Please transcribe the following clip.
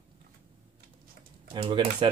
And we're going to set